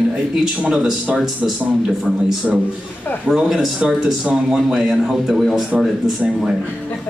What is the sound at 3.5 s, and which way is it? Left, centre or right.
A man's voice, centre.